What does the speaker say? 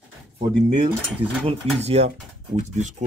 For the male, it is even easier with the screw.